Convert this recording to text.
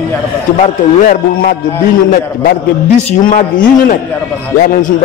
Ci barke weer bu màgg bii ñu nekk, ci barke bis yu màgg yi ñu nekk, yàlla nañ suñu.